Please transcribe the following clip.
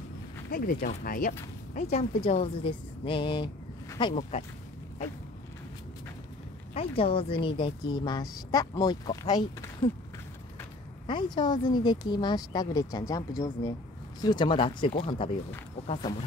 はい、グレちゃんおはよう。はい、ジャンプ上手ですね。はい、もう一回。はい。はい、上手にできました。もう一個。はい。はい、上手にできました。グレちゃん、ジャンプ上手ね。ひろちゃんまだあっちでご飯食べよう。お母さんもら